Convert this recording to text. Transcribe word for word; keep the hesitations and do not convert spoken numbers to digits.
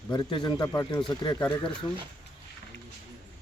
ભારતીય જનતા પાર્ટીનો સક્રિય કાર્યકર છું.